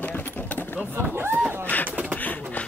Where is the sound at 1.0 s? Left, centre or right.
Right.